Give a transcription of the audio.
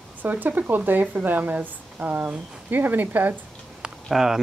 So a typical day for them is, do you have any pets?